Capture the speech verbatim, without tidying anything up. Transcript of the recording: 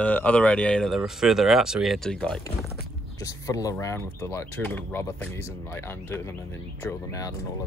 The other radiator, they were further out, so we had to like just fiddle around with the like two little rubber thingies and like undo them and then drill them out and all of